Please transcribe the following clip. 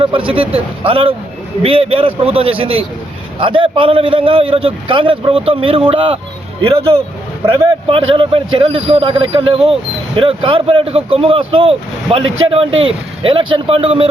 పరిస్థితి ఆనాడు బీఆర్ఎస్ ప్రభుత్వం చేసింది. అదే పాలన విధంగా ఈరోజు కాంగ్రెస్ ప్రభుత్వం మీరు కూడా ఈరోజు ప్రైవేట్ పాఠశాలలపైన చర్యలు తీసుకునే దాఖలు ఎక్కడ లేవు. ఈరోజు కార్పొరేట్కు కొమ్ము కాస్తూ వాళ్ళు ఇచ్చేటువంటి ఎలక్షన్ ఫండ్కు మీరు.